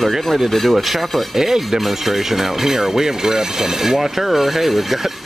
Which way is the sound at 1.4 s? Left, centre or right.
Centre.